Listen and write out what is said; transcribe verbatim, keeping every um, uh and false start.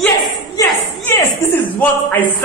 Yes, yes, yes, this is what I